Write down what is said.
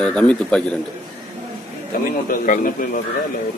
Dummy துப்பாக்கி 2.